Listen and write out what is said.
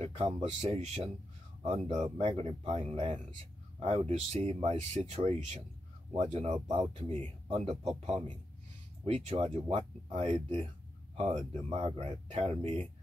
The conversation under magnifying lens, I would see my situation wasn't about me underperforming, which was what I'd heard Margaret tell me.